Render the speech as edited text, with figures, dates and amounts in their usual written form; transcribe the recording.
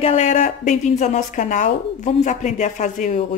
Galera, bem-vindos ao nosso canal. Vamos aprender a fazer hoje.